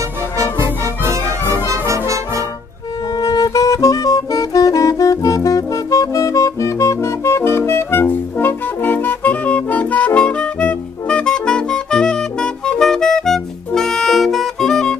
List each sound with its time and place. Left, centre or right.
1.7 s brass instrument: right
3.2 s music: left; by 15.0 s centre